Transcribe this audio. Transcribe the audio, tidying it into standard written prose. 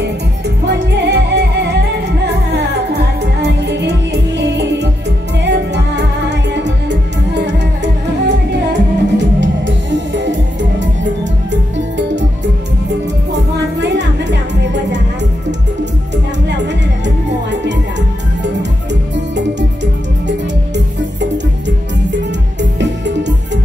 คนเห็นภาพผ่านใจ เจ็บหลาย เด้อ พอม่วนไหมล่ะ มันดังไปบ่จ๊ะ ดังแล้วมันอันนั้นมันม่วนแม่จ๊ะ